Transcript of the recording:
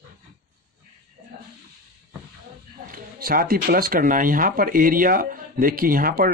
साथ ही प्लस करना है। यहाँ पर एरिया देखिए, यहाँ पर।